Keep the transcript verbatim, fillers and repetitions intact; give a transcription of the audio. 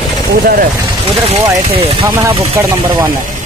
उधर उधर वो आए थे, हम हैं भुक्कड़ नंबर वन।